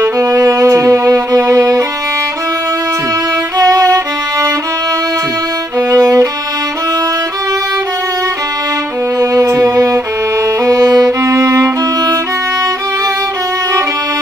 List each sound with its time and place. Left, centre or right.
0.0 s music: right
3.5 s violin: right
5.9 s music: right
9.2 s music: right
10.6 s violin: right